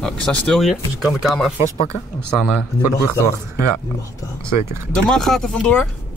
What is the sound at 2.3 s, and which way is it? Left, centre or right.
Speech, centre.